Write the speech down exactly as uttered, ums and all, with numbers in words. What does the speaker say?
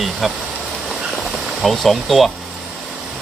นี่ครับ เขาสองตัว